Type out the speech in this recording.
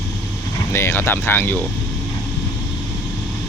นี่เขาทำทางอยู่